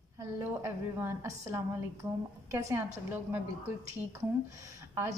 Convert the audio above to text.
Hello everyone, अस्सलाम वालेकुम। कैसे हैं आप सब लोग? मैं बिल्कुल ठीक हूँ। आज।